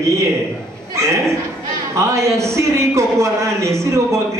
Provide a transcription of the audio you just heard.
Nyie. Eh? Haya, siri iko kwa nani? Siri iko kwa.